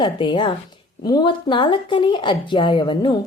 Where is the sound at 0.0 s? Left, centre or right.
Centre.